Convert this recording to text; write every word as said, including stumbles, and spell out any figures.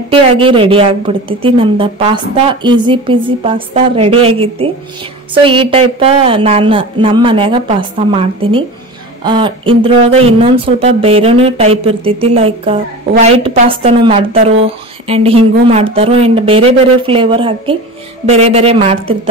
ಗಟ್ಟಿಯಾಗಿ ರೆಡಿ ಆಗಿಬಿಡ್ತೈತಿ. ನಮ್ದು pasta easy peasy pasta ready ಆಗೈತಿ. ಸೊ ಈ ಟೈಪ ನಾನು ನಮ್ಮ ಮನ್ಯಾಗ ಪಾಸ್ತಾ ಮಾಡ್ತೀನಿ. ಇದ್ರೊಳಗೆ ಇನ್ನೊಂದು ಸ್ವಲ್ಪ ಬೇರೆನೇ ಟೈಪ್ ಇರ್ತೈತಿ, ಲೈಕ್ ವೈಟ್ ಪಾಸ್ತಾನು ಮಾಡ್ತಾರೋ ಆ್ಯಂಡ್ ಹಿಂಗೂ ಮಾಡ್ತಾರೋ ಆ್ಯಂಡ್ ಬೇರೆ ಬೇರೆ ಫ್ಲೇವರ್ ಹಾಕಿ ಬೇರೆ ಬೇರೆ ಮಾಡ್ತಿರ್ತಾರೆ.